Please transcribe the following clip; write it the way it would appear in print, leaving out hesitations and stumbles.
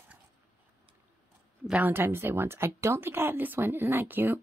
Valentine's Day ones. I don't think I have this one. Isn't that cute?